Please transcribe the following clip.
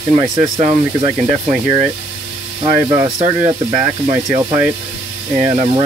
in my system because I can definitely hear it. I've started at the back of my tailpipe and I'm